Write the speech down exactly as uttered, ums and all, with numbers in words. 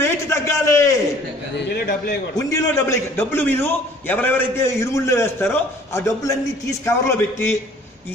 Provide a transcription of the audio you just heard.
Wait తగ్గాలి. హుండీలో డబ్బులు డబ్బులు మీరు ఎవరెవరైతే ఇరుముల్లో వేస్తారో ఆ డబ్బులన్నీ తీసి కవర్లో పెట్టి. ఈ